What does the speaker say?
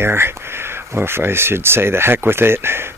Or if I should say the heck with it.